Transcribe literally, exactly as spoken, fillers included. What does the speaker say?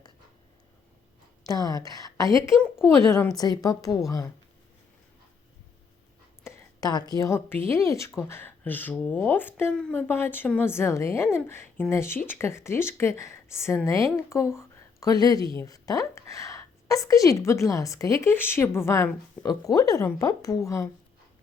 Так, а яким кольором цей папуга? Так, його пір'ячко жовтим ми бачимо, зеленим і на щічках трішки синеньких кольорів, так? А скажіть, будь ласка, яких ще буває кольором папуга?